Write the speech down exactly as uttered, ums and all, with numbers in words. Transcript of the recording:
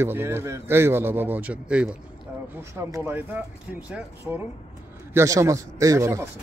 Eyvallah baba. Eyvallah baba hocam. Eyvallah. Kuştan dolayı da kimse sorun Yaşamaz. Eyvallah. Yaşamasın.